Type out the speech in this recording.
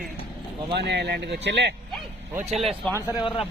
భవానీ ఐలాండ్కి. చెల్లె, ఓ చెల్లె, స్పాన్సర్ ఎవర్రా?